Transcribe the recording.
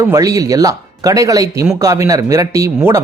வழியில் எல்லாம் கடைகளை திமுகவினர் மிரட்டி மூட.